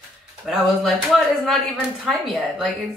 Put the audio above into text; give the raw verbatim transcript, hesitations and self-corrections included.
But I was like, what? It's not even time yet. Like, it's